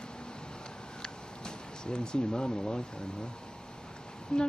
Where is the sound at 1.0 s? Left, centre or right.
Left.